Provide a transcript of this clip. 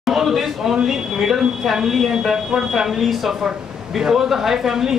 To this, only middle family and backward family suffered because the high family.